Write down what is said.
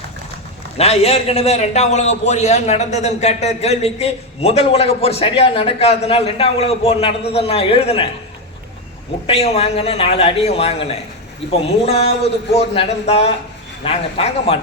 நான் ஏற்கனவே ரெண்டாம் உலக போர் ஏன் நடந்ததுன்னு கேட்ட கேள்விக்கு முதல் உலக போர் சரியாக நடக்காததுனால் ரெண்டாம் உலக போர் நடந்ததுன்னு நான் எழுதினேன். முட்டையும் வாங்கினேன், 4 அடியும் வாங்கினேன். இப்போ மூணாவது போர் நடந்தால் நாங்கள் தாங்க மாட்டோம்.